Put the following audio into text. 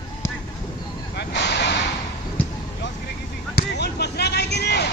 कौन फसरा काय के लिए?